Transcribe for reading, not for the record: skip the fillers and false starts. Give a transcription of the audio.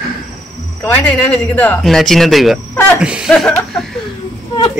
ꯀꯃꯥꯏꯅ ꯇꯧꯔꯤꯅꯣ ꯍꯧꯖꯤꯛꯀꯤꯗꯣ? ꯅꯆꯤꯟꯅ ꯇꯧꯏꯕ꯫